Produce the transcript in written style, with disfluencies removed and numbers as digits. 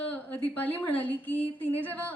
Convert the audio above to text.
दीपाली म्हणाली की तिने जेव्हा